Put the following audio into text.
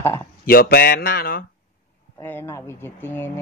Ya penak no. Enak pijet ngene.